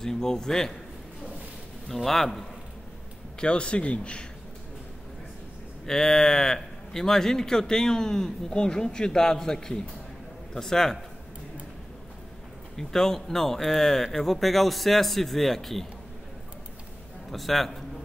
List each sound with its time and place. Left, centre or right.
0.0 s speech: centre
1.9 s speech: centre
3.3 s speech: left
5.9 s speech: centre
12.7 s speech: centre
17.3 s a man's voice: centre